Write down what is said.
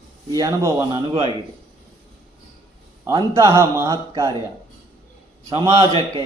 ಈ ಅನುಭವ ನನಗೂ ಆಗಿದೆ. ಅಂತಹ ಮಹತ್ ಕಾರ್ಯ ಸಮಾಜಕ್ಕೆ.